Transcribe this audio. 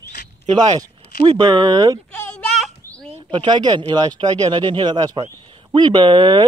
Elias, wee bird. Oh, try again, Elias. Try again. I didn't hear that last part. Wee bird.